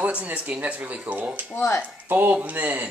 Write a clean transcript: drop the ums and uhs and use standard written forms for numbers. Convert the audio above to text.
What's in this game that's really cool? What? Bulbmin.